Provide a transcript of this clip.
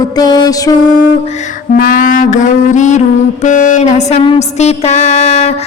ಭೂತೇಷು ಮಾ ಗೌರಿರೂಪೇಣ ಸಂಸ್ಥಿತಾ.